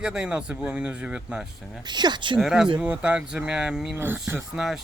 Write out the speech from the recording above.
Jednej nocy było minus 19, nie? Ja dziękuję. Raz było tak, że miałem minus 16.